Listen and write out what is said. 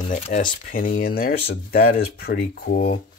And the S Penny in there, so that is pretty cool.